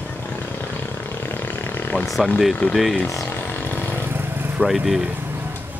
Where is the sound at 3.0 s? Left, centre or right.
Left.